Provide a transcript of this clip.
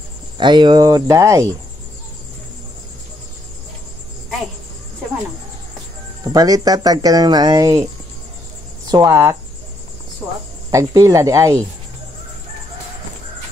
Ayo, day. Ay, sa manang. Kapalita tag kanang naay swak. Swak. Tagpila di ay?